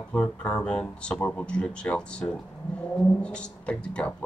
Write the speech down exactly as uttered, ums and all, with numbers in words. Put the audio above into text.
Carbon, suborbital trajectory altitude. Just take decoupler.